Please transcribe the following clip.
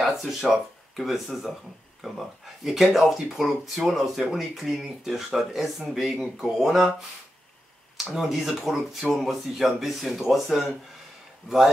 Ärzteschaft gewisse Sachen gemacht. Ihr kennt auch die Produktion aus der Uniklinik der Stadt Essen wegen Corona. Nun, diese Produktion musste ich ja ein bisschen drosseln, weil